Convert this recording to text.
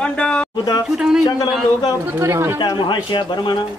सकल लोक पितामहस्य ब्रह्मण।